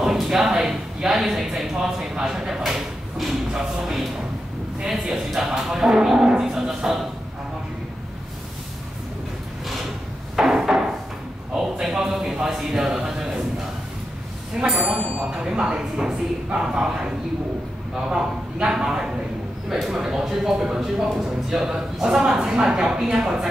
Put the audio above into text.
而家邀請正方請派出一位辯員作高辯，請自由選擇反方一位辯員接受質詢。反方主辯。好，正方高辯開始，你有2分鐘嘅時間。請問友方同學，究竟物理治療師包唔包係醫護？唔包。點解唔包係護理護？因為今日係講專科培訓，專科培訓只有得醫生。我想問，請問有邊一個證？